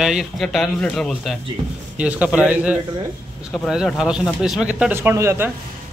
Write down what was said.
ये इसका tyre inflator बोलते हैं जी। ये इसका प्राइस है, इसका प्राइस है 1890। इसमें कितना डिस्काउंट हो जाता है?